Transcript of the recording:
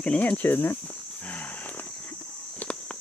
An inch, isn't it?